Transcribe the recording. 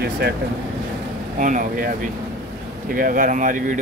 ये set on हो गया अभी, ठीक है। अगर हमारी वीडियो।